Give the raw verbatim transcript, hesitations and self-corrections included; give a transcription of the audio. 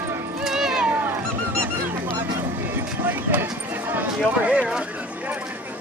Over here.